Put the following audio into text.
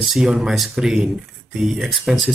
See on my screen the expenses.